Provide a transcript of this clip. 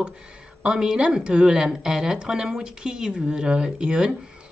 Ami nem tőlem ered, hanem úgy kívülről jön.